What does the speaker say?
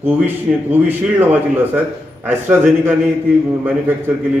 Covishield नावाची लस आहे, ॲस्ट्राझेनिकाने ती मॅन्युफॅक्चर केलेली.